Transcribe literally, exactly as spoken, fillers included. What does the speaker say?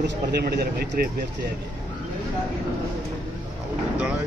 ಸ್ಪರ್ಧೆ ಮಾಡಿದ್ದಾರೆ ಮೈತ್ರಿ ಅಭ್ಯರ್ಥಿಯಾಗಿ. ಅವರು ದಳ.